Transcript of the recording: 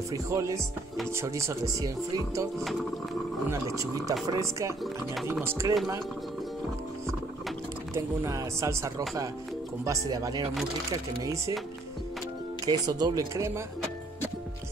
Frijoles, el chorizo recién frito, una lechuguita fresca, añadimos crema. Tengo una salsa roja con base de habanero muy rica que me hice, queso doble crema.